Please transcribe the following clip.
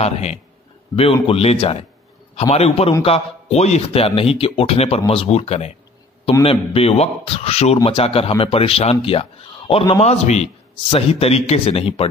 हैं, वे उनको ले जाएं। हमारे ऊपर उनका कोई इख्तियार नहीं कि उठने पर मजबूर करें। तुमने बेवक्त शोर मचाकर हमें परेशान किया और नमाज भी सही तरीके से नहीं पढ़ी।